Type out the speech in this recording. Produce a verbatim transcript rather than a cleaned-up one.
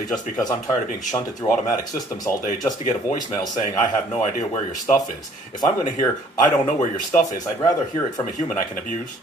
Just because I'm tired of being shunted through automatic systems all day just to get a voicemail saying I have no idea where your stuff is. If I'm gonna hear, I don't know where your stuff is, I'd rather hear it from a human I can abuse.